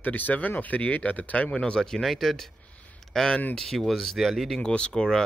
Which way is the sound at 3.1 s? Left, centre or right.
Centre.